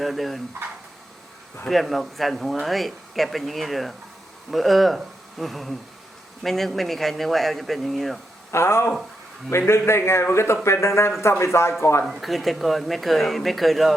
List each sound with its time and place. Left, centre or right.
0.0 s speech: centre
1.6 s speech: centre
8.5 s a man's voice: left
12.2 s speech: centre